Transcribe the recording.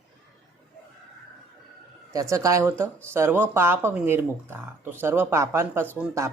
त्याचं काय होतं? सर्व पाप विनिर्मुक्ता, तो सर्व पापांपासून.